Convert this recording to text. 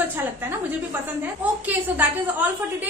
अच्छा लगता है ना, मुझे भी पसंद है। Okay, so that is all for today.